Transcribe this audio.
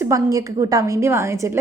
ഭംഗിയൊക്കെ കൂട്ടാൻ വേണ്ടി വാങ്ങിച്ചിട്ടുള്ള.